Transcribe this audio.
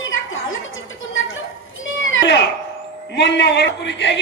కాళ్ళకు చుట్టుకున్నట్లు నేను మొన్న వరకురికి.